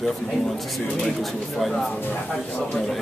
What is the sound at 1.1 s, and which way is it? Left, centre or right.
Speech, centre.